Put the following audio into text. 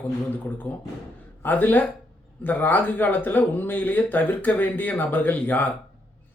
கொண்டு வந்து கொடுக்கும். அதில் இந்த ராகு காலத்தில் உண்மையிலேயே தவிர்க்க வேண்டிய நபர்கள் யார்?